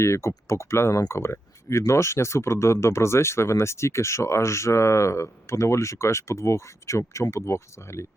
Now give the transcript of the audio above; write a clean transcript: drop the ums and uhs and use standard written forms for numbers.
Покупляли нам коври. Відношення супер доброзичливе настільки, що аж поневолі шукаєш подвох, в чому подвох взагалі.